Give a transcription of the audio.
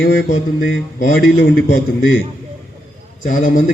ఏమైపోతుంది? బాడీలో ఉండిపోతుంది. చాలా మంది.